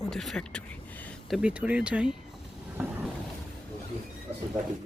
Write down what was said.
ওদের ফ্যাক্টরি। তো ভিতরে যাই।